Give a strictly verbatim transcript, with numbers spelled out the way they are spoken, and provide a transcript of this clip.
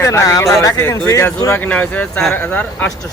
না, আমরা টাকা কিনছি। দুইটা জোড়া কিনা হয়েছে চার হাজার আটশো।